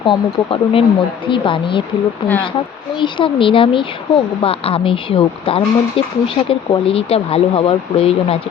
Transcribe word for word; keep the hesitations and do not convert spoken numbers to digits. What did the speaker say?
কম উপকরণের মধ্যেই বানিয়ে ফেলবো পুঁই শাক। পুঁই শাক নিরামিষ হোক বা আমিষ হোক, তার মধ্যে পুঁই শাকের কোয়ালিটিটা ভালো হওয়ার প্রয়োজন আছে।